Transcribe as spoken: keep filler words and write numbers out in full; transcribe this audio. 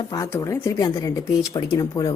பார்த்த உடனே திருப்பி அந்த ரெண்டு பேஜ் படிக்கணும் போல.